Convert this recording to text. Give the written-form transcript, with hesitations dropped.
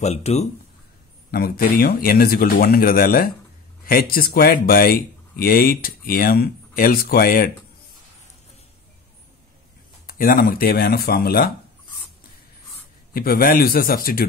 Equal to நமக்கு தெரியும் n is equal to 1ங்கிறதால h squared by 8 m l squared. இதான் நமக்கு தேவையான ஃபார்முலா. இப்போ வேல்யூஸை சப்ஸ்டிடியூட்.